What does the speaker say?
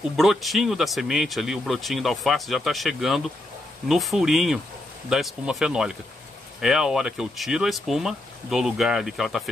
O brotinho da semente ali, o brotinho da alface já está chegando no furinho da espuma fenólica. É a hora que eu tiro a espuma do lugar ali que ela está